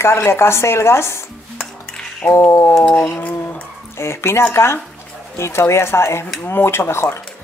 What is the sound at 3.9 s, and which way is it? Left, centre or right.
Speech, left.